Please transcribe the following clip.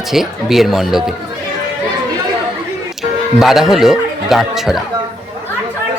আছে বিয়ের মণ্ডপে। বাঁধা হলো গাঁটছড়া।